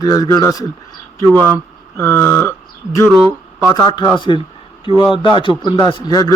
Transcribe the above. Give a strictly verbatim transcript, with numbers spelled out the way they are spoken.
Grade असेल किंवा zero पाच अठरा असेल किंवा दहा चोपन्न दहा असेल, ह्या ग्रेड.